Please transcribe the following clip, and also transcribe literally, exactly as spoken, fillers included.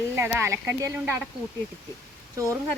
അല്ല, അത് അലക്കണ്ടിയെല്ലാം ഉണ്ട് അവിടെ കൂട്ടിയിട്ടിട്ട്. ചോറും കറി.